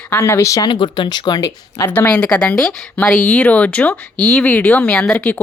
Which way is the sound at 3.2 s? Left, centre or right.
Left.